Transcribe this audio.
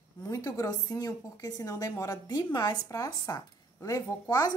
Muito grossinho, porque senão demora demais pra assar. Levou quase